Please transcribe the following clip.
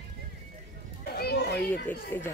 और ये देखते जाए।